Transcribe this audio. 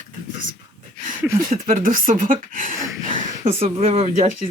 Тепло спати. Тепер до собак особливо вдячність.